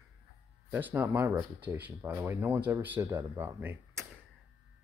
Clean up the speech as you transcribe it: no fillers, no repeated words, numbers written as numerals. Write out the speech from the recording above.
That's not my reputation, by the way. No one's ever said that about me.